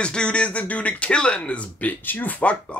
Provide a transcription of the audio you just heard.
This dude is the dude the killer in this bitch. You fucked the